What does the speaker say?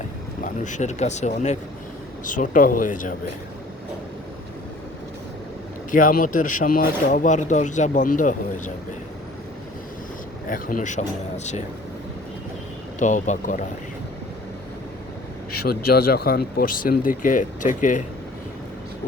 মানুষের কাছে অনেক ছোট হয়ে যাবে। কিয়ামতের সময় তওবার দরজা বন্ধ হয়ে যাবে। এখনো সময় আছে তওবা করার। সূর্য যখন পশ্চিম দিকে থেকে।